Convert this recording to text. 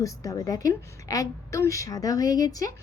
হবে। দেখেন একদম সাদা হয়ে গেছে।